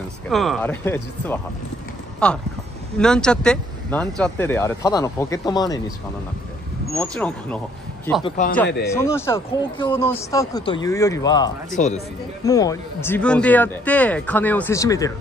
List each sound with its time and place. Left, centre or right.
0.3 s speech: centre
7.0 s speech: centre
8.2 s speech: left
8.8 s speech: centre
11.7 s speech: left
12.4 s speech: centre